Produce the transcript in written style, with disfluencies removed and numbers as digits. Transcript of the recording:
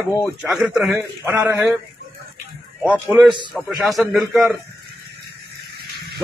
वो जागृत रहे, बना रहे और पुलिस और प्रशासन मिलकर।